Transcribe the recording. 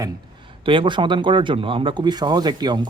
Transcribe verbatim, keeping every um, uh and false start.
N. তো এই অঙ্ক সমাধান করার জন্য আমরা খুবই সহজ একটি অঙ্ক।